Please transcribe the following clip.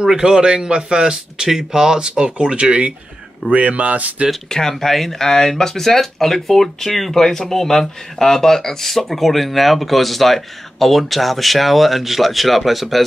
Recording my first two parts of Call of Duty Remastered campaign, and must be said, I look forward to playing some more, man. But I stopped recording now because it's like I want to have a shower and just like chill out, play some PES.